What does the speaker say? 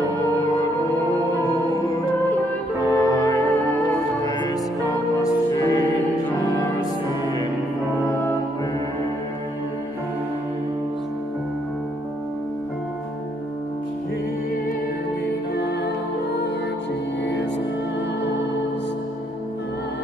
Lord, by your grace, help us change our sinful ways. Hear me now, Lord Jesus.